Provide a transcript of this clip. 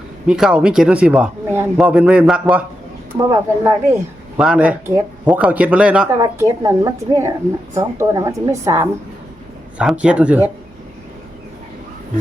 มีเก้ามีเจ็ดจังซี่บ่ แม่น เว้าเป็นเว้นวรรคบ่ บ่ว่าเป็นวรรคดิ วางเลย เจ็ด 697ไปเลยเนาะ แต่ว่าเจ็ดนั่นมันสิมีสองตัวน่ะมันสิมีสาม 37จังซี่ เจ็ด